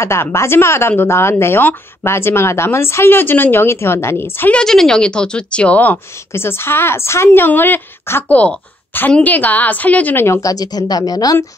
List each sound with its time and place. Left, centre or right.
0.0 s a woman's voice: left
4.5 s a woman's voice: centre
6.3 s a woman's voice: left
7.2 s a woman's voice: left
8.3 s a woman's voice: centre
10.1 s a woman's voice: left
10.4 s speech: left